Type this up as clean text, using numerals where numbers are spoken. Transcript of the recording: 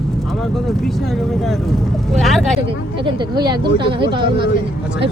আমার কথা বিশ্বাস হবে গায়ে দেবো। ওই আর গায়ে থেকে এখান থেকে ওই একদম টানা হয়ে পাওয়ার মাঝখানে।